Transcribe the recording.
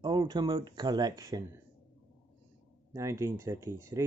Ultimate Collection, 1933.